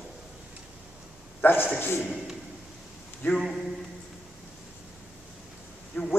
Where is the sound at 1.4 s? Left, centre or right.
Left.